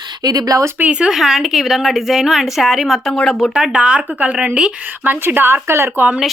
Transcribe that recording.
ఇది blouse piece, హ్యాండ్కి ఈ విధంగా డిజైన్ అండ్ శారీ మొత్తం కూడా బుట్ట, డార్క్ కలర్ అండి, మంచి dark colour combination.